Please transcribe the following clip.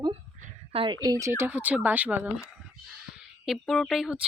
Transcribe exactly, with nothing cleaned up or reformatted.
আর এই যেটা হচ্ছে বাঁশবাগান, এই পুরোটাই হচ্ছে।